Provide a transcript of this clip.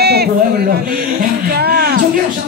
Tu pueblo. Yo quiero saber.